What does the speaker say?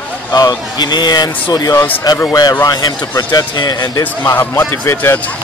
Guinean soldiers everywhere around him to protect him, and this might have motivated.